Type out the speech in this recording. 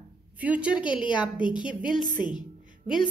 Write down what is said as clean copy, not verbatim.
Future के लिए आप देखिए will say. Will.